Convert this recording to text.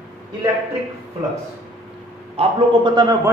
Electric flux. आप लोग को पता है मैं।